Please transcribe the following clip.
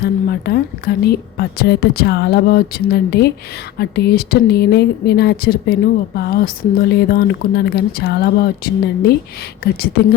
అనమాట. కానీ పచ్చడి అయితే చాలా బాగా వచ్చిందండి. ఆ టేస్ట్ నేను ఆశ్చర్యపోయాను, బాగా వస్తుందో లేదో అనుకున్నాను, కానీ చాలా బాగా వచ్చిందండి. ఖచ్చితంగా.